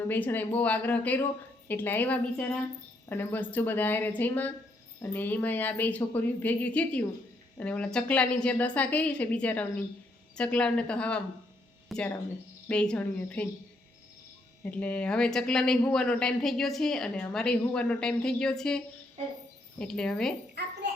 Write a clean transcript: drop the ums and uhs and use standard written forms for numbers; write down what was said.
બે જણાએ બહુ આગ્રહ કર્યો એટલે આવ્યા બિચારા. અને બસ જો બધા હારે જમ્યા અને એમાંય આ બે છોકરીઓ ભેગી થઈ હતી અને ઓલા ચકલાની જે દશા કરી છે બિચારાઓની, ચકલાને તો હવા બિચારાઓને બે જણીઓ થઈ. એટલે હવે ચકલાને હુવાનો ટાઈમ થઈ ગયો છે અને અમારે હુવાનો ટાઈમ થઈ ગયો છે. એટલે હવે.